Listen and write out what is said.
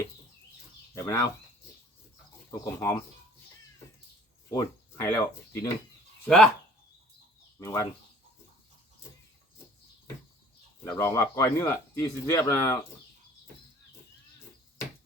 ใส่มะนาว เพิ่มความหอม โอ้ยให้แล้วทีนึงเสือ แมงวัน รับรองว่าก้อยเนื้อที่เสียบนะ